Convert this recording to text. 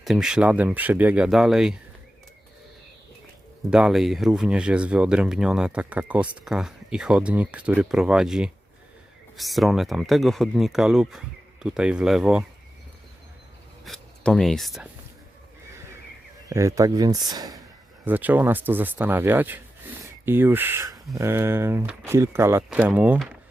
Tym śladem przebiega dalej. Dalej również jest wyodrębniona taka kostka i chodnik, który prowadzi w stronę tamtego chodnika lub tutaj w lewo w to miejsce. Tak więc zaczęło nas to zastanawiać i już kilka lat temu.